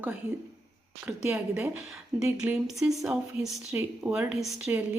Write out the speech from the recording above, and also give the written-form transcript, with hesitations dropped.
ಕೃತಿಯಾಗಿದೆ. The Glimpses of History world ಹಿಸ್ಟ್ರಿಯಲ್ಲಿ.